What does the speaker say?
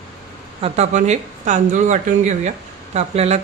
आता आपण हे तांदूळ वाटून घेऊया. तर आपल्याला